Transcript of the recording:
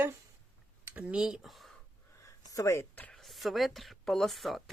Мій светр. Светр полосатий.